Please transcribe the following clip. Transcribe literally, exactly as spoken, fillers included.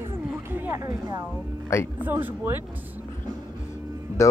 Even looking at right now? I... Those woods?